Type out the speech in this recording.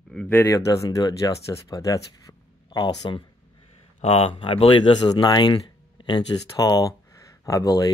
Video doesn't do it justice, but that's awesome. I believe this is 9 inches tall, I believe.